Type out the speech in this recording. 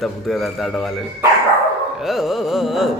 పొద్దుగా తాడ వాళ్ళని. ఓ, ఓ, ఓ, ఓ.